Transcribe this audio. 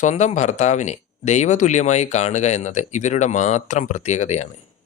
സ്വന്തം ഭർത്താവിനെ ദൈവതുല്യമായി കാണുക എന്നത് ഇവരുടെ മാത്രം പ്രത്യേകതയാണ്.